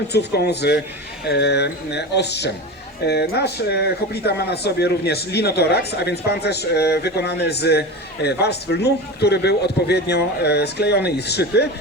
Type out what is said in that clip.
Końcówką z ostrzem. Nasz hoplita ma na sobie również linotoraks, a więc pancerz wykonany z warstw lnu, który był odpowiednio sklejony i zszyty.